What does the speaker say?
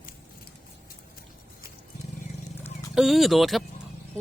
เออโดดครับ